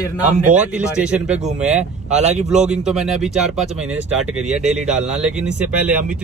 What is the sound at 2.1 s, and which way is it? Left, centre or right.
Speech, centre.